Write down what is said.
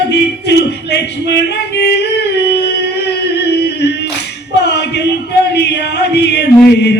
ലക്ഷ്മണനിൽ ഭാഗ്യം കളിയാടിയ നേരം.